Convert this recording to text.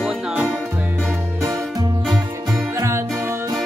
Una mujer que mis brazos.